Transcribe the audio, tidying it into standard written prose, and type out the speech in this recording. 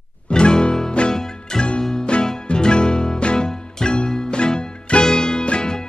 (no speech)